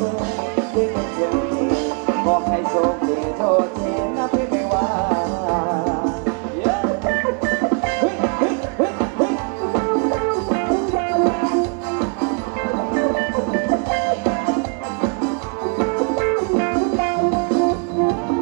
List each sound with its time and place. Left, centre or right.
0.6 s music: centre